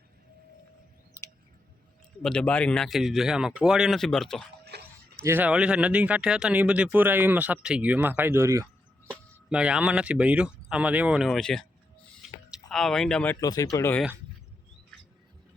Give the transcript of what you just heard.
બધે બારી નાખી દીધું છે. આમાં કુવાડી નથી ભરતો. જે સાહેબ ઓલી સાઈડ નદી કાંઠે હતા ને એ બધી પૂર આવી, એમાં સાફ થઈ ગયું, એમાં ફાયદો રહ્યો. બાકી આમાં નથી બર્યો, આમાં તો એવો ને એવો છે. આ વાંડામાં એટલો થઈ પડ્યો છે.